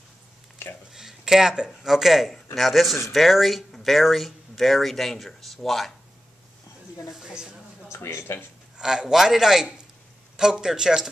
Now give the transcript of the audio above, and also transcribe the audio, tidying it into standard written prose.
Cap it. Cap it. Okay. Now this is very, very, very dangerous. Why? You're gonna create a tension. Why did I poke their chest?